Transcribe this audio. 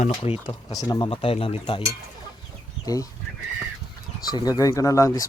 Manok rito kasi namamatay lang din tayo. Okay. So yung gagawin ko na lang this.